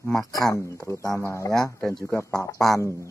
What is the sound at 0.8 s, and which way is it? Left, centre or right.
Speech, left.